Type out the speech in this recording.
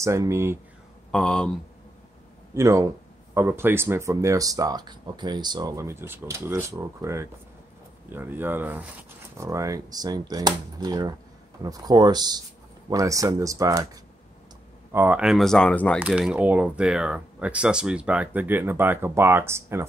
Send me, you know, a replacement from their stock. Okay, so let me just go through this real quick. Yada yada. All right, same thing here. And of course, when I send this back, Amazon is not getting all of their accessories back. They're getting back a box and a